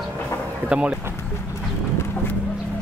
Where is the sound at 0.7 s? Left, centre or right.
Centre.